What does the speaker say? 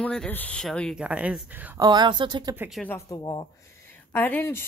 I wanted to show you guys. Oh, I also took the pictures off the wall. I didn't.